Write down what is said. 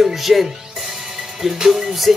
You're losing.